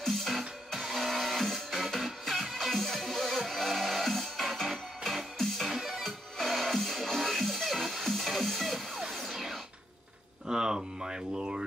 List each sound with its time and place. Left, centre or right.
0.0 s music: centre
6.0 s music: centre
10.5 s a sound: centre